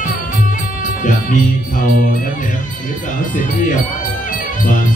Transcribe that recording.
จะมีเข่าแหลมๆหรือเปล่าเสียเรียบ มา